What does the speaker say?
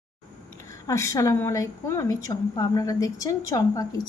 আসসালামু আলাইকুম, আমি চম্পা, আপনারা দেখছেন চম্পা কিচেন।